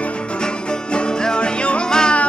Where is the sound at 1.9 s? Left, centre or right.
Left.